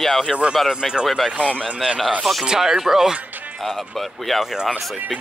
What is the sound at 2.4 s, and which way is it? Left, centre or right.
Speech, centre.